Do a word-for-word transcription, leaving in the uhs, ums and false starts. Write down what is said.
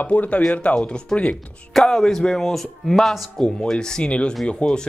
Puerta abierta a otros proyectos. Cada vez vemos más cómo el cine y los videojuegos se